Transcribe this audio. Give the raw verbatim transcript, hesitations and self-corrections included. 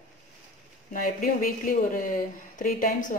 நான் எப்படியும் வீக்லி ஒரு த்ரீ டைம்ஸ்.